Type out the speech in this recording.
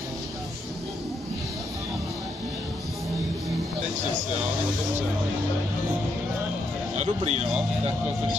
Teď jo, no dobře. No dobrý, no, jako to.